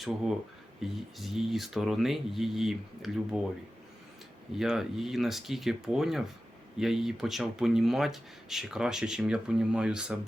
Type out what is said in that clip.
Цього з її сторони, її любові. Я її наскільки поняв, я її почав понімати ще краще, чим я понімаю себе.